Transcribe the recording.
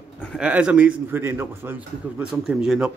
It is amazing where you end up with loudspeakers, but sometimes you end up